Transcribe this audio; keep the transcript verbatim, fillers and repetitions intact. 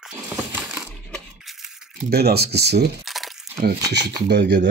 Bel askısı. Evet, çeşitli belgeler.